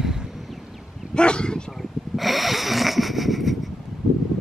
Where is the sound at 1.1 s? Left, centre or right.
Left.